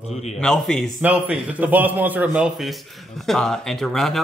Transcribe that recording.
Zodiac. Melffys. Melffys. It's the boss monster of Melffys. And to round out